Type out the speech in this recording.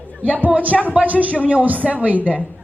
Я по очах бачу, що в нього все вийде.